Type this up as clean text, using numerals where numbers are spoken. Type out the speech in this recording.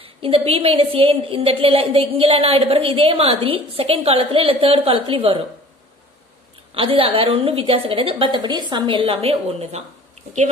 இந்த B minus ஏ இந்த இடத்துல இந்த இங்கெல்லாம் என்ன ஆயிடும் பாருங்க, இதே மாதிரி செகண்ட் காலத்துல இல்ல தேர்ட் காலத்துலயும் வரும். அதுதான், வேற ஒன்றும் வித்தியாசம் கிடையாது. மற்றபடி சம் எல்லாமே ஒண்ணுதான். ஓகேவா?